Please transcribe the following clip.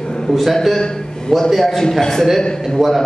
Who sent it, what they actually texted it, and what